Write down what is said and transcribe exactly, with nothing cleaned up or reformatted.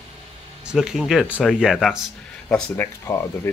It's looking good. So yeah, that's that's the next part of the video.